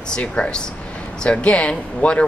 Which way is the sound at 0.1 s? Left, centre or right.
Centre.